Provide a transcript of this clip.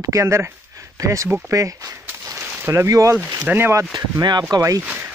के अंदर, फेसबुक पे। तो love you all, धन्यवाद। मैं आपका भाई।